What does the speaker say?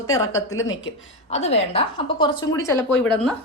ഇറക്കത്തിൽ നിൽക്കും, അത് വേണ്ട. അപ്പോൾ കുറച്ചും കൂടി ചിലപ്പോൾ ഇവിടെ നിന്ന്